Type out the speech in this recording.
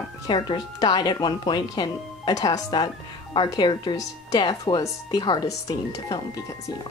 Characters died at one point can attest that our character's death was the hardest scene to film because, you know,